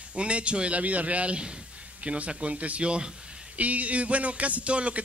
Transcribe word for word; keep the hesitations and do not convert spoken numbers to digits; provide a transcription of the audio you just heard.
Un hecho de la vida real que nos aconteció. Y, y bueno, casi todo lo que